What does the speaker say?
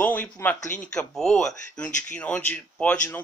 Vão ir para uma clínica boa, onde pode não.